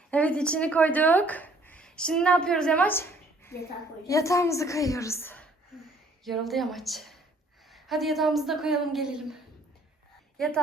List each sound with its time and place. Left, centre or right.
0.1 s a woman's voice: centre